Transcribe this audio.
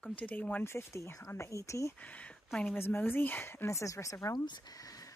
Welcome to day 150 on the AT. My name is Mosey, and this is Rissa Roams.